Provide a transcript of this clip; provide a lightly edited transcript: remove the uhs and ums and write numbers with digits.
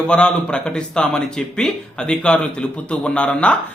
వివరాలు ప్రకటిస్తామని చెప్పి అధికారులు తెలుపుతూ ఉన్నారన్న.